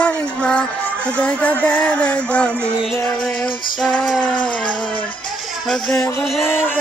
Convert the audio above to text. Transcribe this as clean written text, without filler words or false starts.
נשמע,